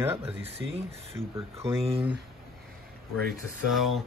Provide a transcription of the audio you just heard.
Up, as you see, super clean, ready to sell.